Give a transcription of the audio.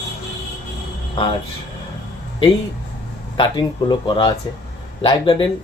আর এই কাটিংগুলো করা আছে লাইফ গার্ডেন।